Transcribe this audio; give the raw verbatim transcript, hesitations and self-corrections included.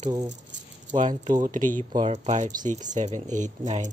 two, one, two, three, four, five, six, seven, eight, nine.